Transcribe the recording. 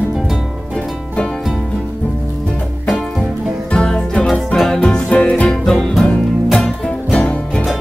Ayahuasca lucerito manta.